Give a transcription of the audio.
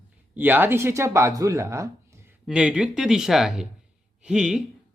या दिशेच्या बाजूला नैऋत्य दिशा आहे. ही.